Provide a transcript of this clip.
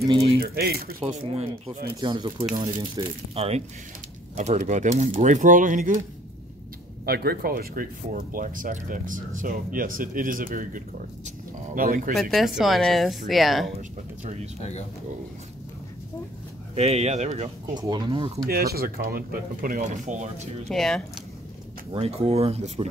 Many Hey, +1/+1 counters are put on it instead. All right. I've heard about that one. Gravecrawler, any good? Gravecrawler is great for black sack decks. So yes, it is a very good card. Not like crazy. But this one is, yeah. But it's very useful. There you go. Hey, yeah, there we go. Cool. Coil and Oracle. Yeah, it's just a common, but I'm putting all the full arts here as well. Yeah. Rancor, that's pretty.